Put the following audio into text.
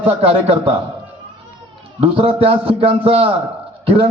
कार्यकर्ता, दुसरा त्याच ठिकाणचा किरण.